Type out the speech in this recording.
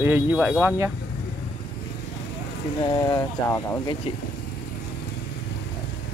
Tình hình như vậy các bác nhé. Xin chào và cảm ơn các anh chị.